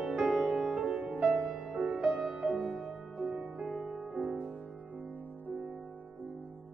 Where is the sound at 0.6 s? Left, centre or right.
Centre.